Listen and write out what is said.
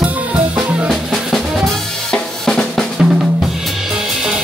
(no speech)